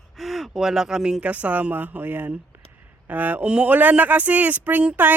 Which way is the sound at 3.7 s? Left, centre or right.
Right.